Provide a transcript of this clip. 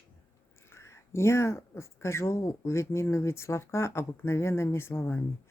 Я скажу, у відміну від Славка, обыкновенными словами.